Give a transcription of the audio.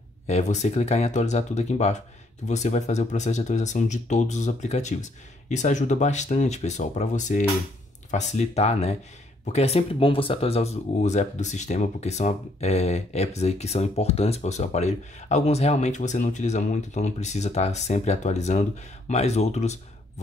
É você clicar em atualizar tudo aqui embaixo, que você vai fazer o processo de atualização de todos os aplicativos. Isso ajuda bastante, pessoal, para você facilitar, né? Porque é sempre bom você atualizar os apps do sistema, porque são apps aí que são importantes para o seu aparelho. Alguns realmente você não utiliza muito, então não precisa estar sempre atualizando, mas outros